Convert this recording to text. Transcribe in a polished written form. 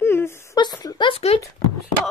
That's good.